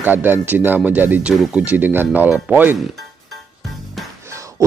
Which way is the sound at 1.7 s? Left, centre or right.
Right.